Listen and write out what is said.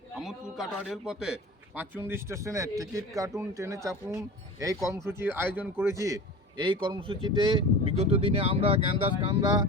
আমোদপুর কাটোয়া রেলপথে পাঁচচন্দি স্টেশনে টিকিট কাটুন ট্রেনে চাপুন এই কর্মসূচির আয়োজন করেছি। এই কর্মসূচিতে বিগত দিনে আমরা জ্ঞানদাস কান্দা।